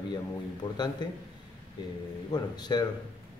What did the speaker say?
Vía muy importante. Bueno, ser